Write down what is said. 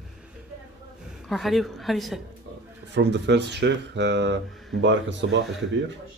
Or how do you say? From the first Sheikh, Mubarak al-Sabah al-Kabir.